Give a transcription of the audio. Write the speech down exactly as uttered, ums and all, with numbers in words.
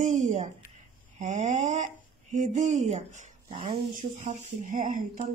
هدية، هاء هدية. تعالوا نشوف حرف الهاء هيطلع.